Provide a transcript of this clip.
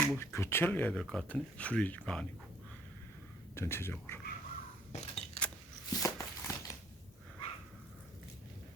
뭐 교체를 해야 될 것 같으네. 수리가 아니고 전체적으로.